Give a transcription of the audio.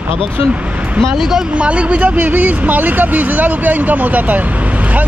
ভাবকচোন, मालिक भी फिर भी मालिक का 20,000 रुपया इनकम हो जाता है।